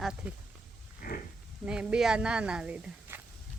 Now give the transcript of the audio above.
આથી ને બે આ નાના લીધા.